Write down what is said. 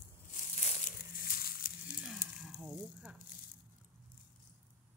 No, wow.